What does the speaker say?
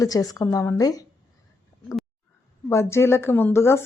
చేసుకుందామండి. బజ్జీలకు ముందుగా.